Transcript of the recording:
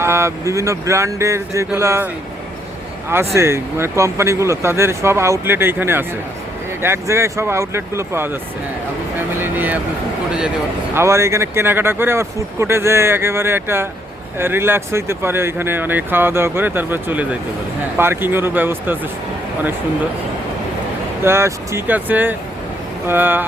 বিভিন্ন ব্র্যান্ডের যেগুলা আছে, মানে কোম্পানিগুলো, তাদের সব আউটলেট এইখানে আছে। এক জায়গায় সব আউটলেটগুলো পাওয়া যাচ্ছে। হ্যাঁ, আপনি ফ্যামিলি নিয়ে আপনি ফুড কোর্টে যেতে পারতেছেন। আবার এখানে কেনাকাটা করে আবার ফুড কোর্টে যে একেবারে একটা রিল্যাক্স হইতে পারে, ওইখানে অনেকে খাওয়া দাওয়া করে তারপর চলে যাইতে পারে। হ্যাঁ। পার্কিংয়েরও ব্যবস্থা আছে অনেক সুন্দর। তা ঠিক আছে।